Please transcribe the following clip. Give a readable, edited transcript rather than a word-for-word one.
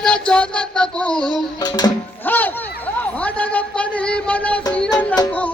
జ్యోతన్నకు, మాట తప్పని మన సీనన్నకు.